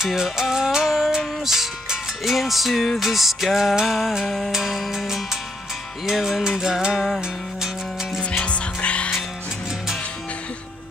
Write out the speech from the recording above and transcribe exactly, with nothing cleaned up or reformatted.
Your arms into the sky, you and I. It smells so good.